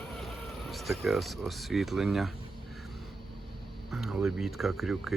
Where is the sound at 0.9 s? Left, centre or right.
Centre.